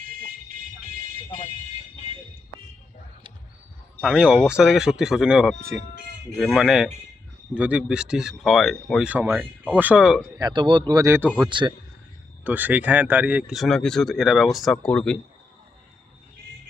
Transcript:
আমি অবস্থা দেখে সত্যি শোচনীয় ভাবছি যে মানে যদি বৃষ্টি হয় ওই সময়, অবশ্য এত বড় দুর্গা যেহেতু হচ্ছে, তো সেইখানে দাঁড়িয়ে কিছু না কিছু এরা ব্যবস্থা করবেই।